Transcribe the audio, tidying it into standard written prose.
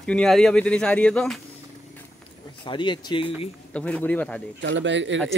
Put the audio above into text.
क्यों नहीं आ रही अब इतनी सारी है तो? सारी अच्छी है क्योंकि। तो फिर बुरी बता दे। चल भाई।